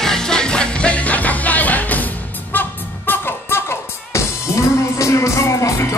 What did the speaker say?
Try way, helicopter fly away. Who don't know some.